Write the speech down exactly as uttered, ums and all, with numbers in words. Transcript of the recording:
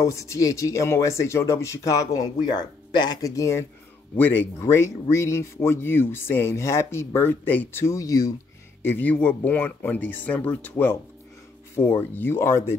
It's T H E M O S H O W Chicago, and we are back again with a great reading for you, saying happy birthday to you if you were born on December twelfth, for you are the